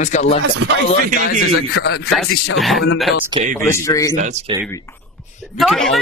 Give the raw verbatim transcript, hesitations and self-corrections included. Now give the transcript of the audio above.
Got left. Oh, look, guys, there's a cr- crazy show in the middle That's K B. of the street. That's K B. We can all